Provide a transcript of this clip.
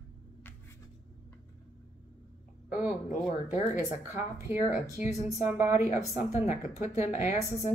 Oh, Lord, there is a cop here accusing somebody of something that could put them asses in